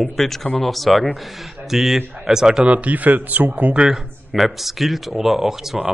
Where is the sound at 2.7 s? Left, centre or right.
Right.